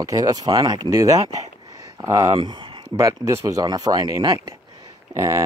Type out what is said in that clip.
Okay, that's fine. I can do that. But this was on a Friday night.